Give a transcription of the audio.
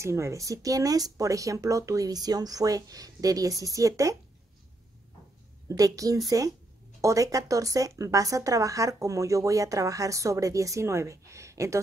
19. Si tienes, por ejemplo, tu división fue de 17, de 15 o de 14, vas a trabajar como yo voy a trabajar sobre 19. Entonces,